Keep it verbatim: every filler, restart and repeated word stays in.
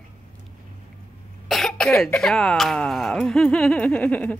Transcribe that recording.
Good job.